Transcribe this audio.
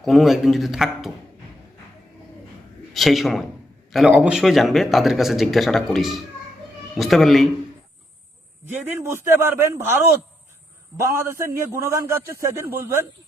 কোনো একদিন যদি থাকতো সেই সময়, তাহলে অবশ্যই জানবে, তাদের কাছে জিজ্ঞাসাটা করিস, বুঝতে পারলি? যেদিন বুঝতে পারবেন ভারত বাংলাদেশের নিয়ে গুণগান গাচ্ছে, সেদিন বুঝবেন।